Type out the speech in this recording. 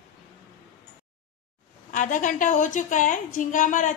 आधा घंटा हो चुका है, झींगा हमारा।